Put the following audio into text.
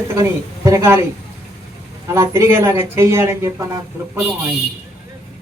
ఎత్తుకొని తిరగాలి, అలా తిరిగేలాగా చెయ్యాలని చెప్పన్న దృక్పథం అయింది.